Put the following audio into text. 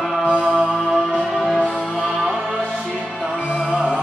した。